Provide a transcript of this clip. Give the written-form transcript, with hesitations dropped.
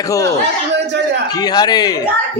দেখো কি হারে।